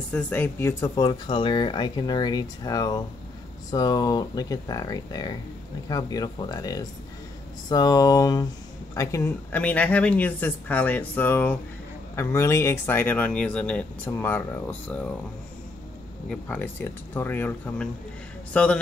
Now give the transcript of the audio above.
This is a beautiful color. I can already tell. So look at that right there. Look how beautiful that is. So I mean, I haven't used this palette, so I'm really excited on using it tomorrow. So you'll probably see a tutorial coming. So the